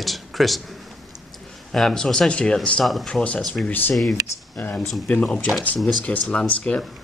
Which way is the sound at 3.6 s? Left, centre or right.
Left.